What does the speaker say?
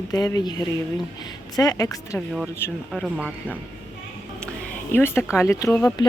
9 гривень. Це екстра virgin ароматна. І ось така літрова пляшка.